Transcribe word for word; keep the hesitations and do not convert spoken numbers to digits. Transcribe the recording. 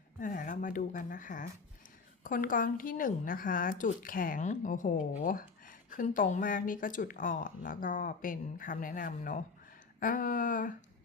อ่าเรามาดูกันนะคะ คนกองที่หนึ่งนะคะ จุดแข็ง โอ้โห ขึ้นตรงมากนี่ก็จุดอ่อนแล้วก็เป็นคำแนะนำเนาะเอ่อ